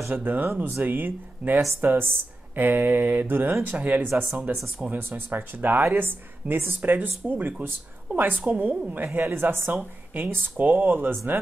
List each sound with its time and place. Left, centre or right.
0.1 s speech: right
4.1 s speech: right
9.8 s speech: right